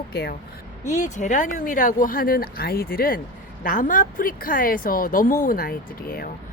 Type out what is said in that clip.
볼게요. 이 제라늄이라고 하는 아이들은 남아프리카에서 넘어온 아이들이에요.